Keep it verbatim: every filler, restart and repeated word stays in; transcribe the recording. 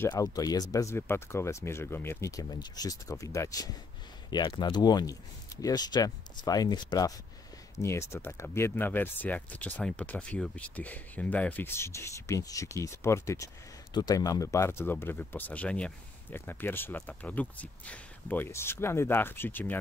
Że auto jest bezwypadkowe, zmierzę go miernikiem, będzie wszystko widać jak na dłoni. Jeszcze z fajnych spraw, nie jest to taka biedna wersja, jak to czasami potrafiły być tych Hyundai'ów X trzydzieści pięć czy Kia Sportage. Tutaj mamy bardzo dobre wyposażenie, jak na pierwsze lata produkcji, bo jest szklany dach, przyciemniany.